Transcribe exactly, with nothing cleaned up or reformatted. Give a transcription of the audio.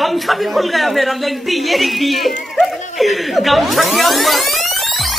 गमछा भी खुल गया मेरा, लेंटी ये देखिए गमछा क्या हुआ।